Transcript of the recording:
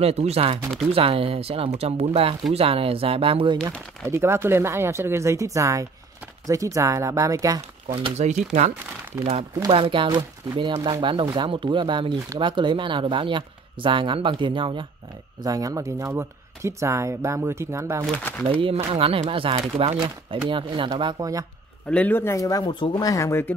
Này túi dài, một túi dài này sẽ là 143, túi dài này dài 30 nhá. Đấy thì các bác cứ lên mã em sẽ được cái dây thít dài. Dây thít dài là 30k, còn dây thít ngắn thì là cũng 30k luôn. Thì bên em đang bán đồng giá một túi là 30.000. Thì các bác cứ lấy mã nào rồi báo nha. Dài ngắn bằng tiền nhau nhá. Đấy, dài ngắn bằng tiền nhau luôn. Thít dài 30, thít ngắn 30. Lấy mã ngắn hay mã dài thì cứ báo nha. Đấy, bên em sẽ làm cho bác qua nhá. Lên lướt nhanh cho bác một số cái mã hàng về cái.